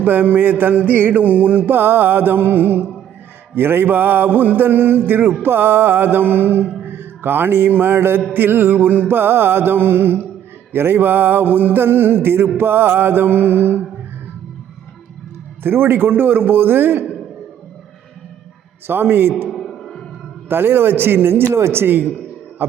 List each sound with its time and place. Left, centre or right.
0.0 s music: right
15.6 s music: right
18.9 s music: right
19.5 s music: centre
20.5 s music: right